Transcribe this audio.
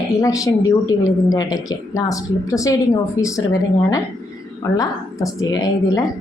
Election ഡ്യൂട്ടികൾ ഇതിന്റെ ഇടയ്ക്ക് ലാസ്റ്റിൽ പ്രിസൈഡിങ് ഓഫീസർ വരെ ഞാൻ ഉള്ള തസ്തിക ഇതിൽ.